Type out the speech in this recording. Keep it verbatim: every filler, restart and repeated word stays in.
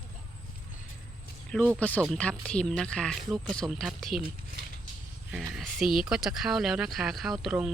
ลูกผสมทับทิมนะคะ ลูกผสมทับทิม สีก็จะเข้าแล้วนะคะ เข้าตรง